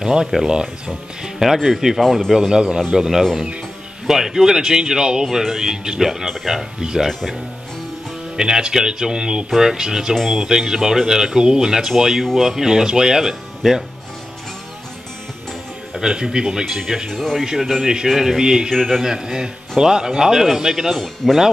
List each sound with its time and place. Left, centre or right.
0.0 s speech: centre
2.0 s speech: centre
2.3 s speech: centre
8.4 s speech: centre
15.9 s speech: centre
17.1 s speech: centre
17.8 s speech: centre
18.7 s speech: centre
18.9 s speech: centre
21.0 s speech: centre